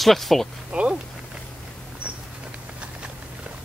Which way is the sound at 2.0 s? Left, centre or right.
Centre.